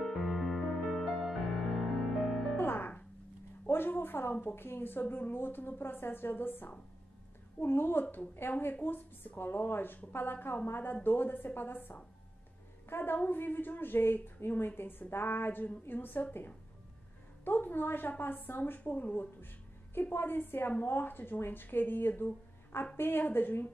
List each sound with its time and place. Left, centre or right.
0.0 s music: centre
2.5 s music: left
3.6 s a woman's voice: left